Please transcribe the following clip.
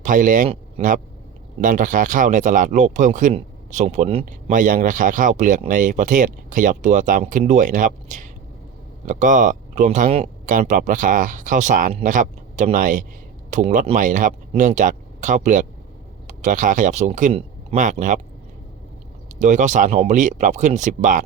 ภัยแล้งนะครับ ดันราคาข้าวในตลาดโลกเพิ่มขึ้น ส่งผลมายังราคาข้าวเปลือกในประเทศขยับตัวตามขึ้นด้วยนะครับ แล้วก็รวมทั้งการปรับราคาข้าวสารนะครับจำหน่ายถุงล็อตใหม่นะครับ เนื่องจากข้าวเปลือก ราคาขยับสูงขึ้นมากนะครับ โดยข้าวสารหอมมะลิปรับขึ้น 10 บาท